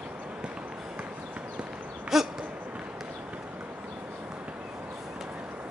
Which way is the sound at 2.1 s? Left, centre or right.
Centre.